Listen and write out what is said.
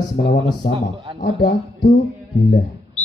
Melawan sama ada Tuble.